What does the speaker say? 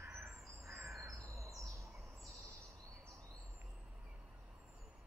(no speech)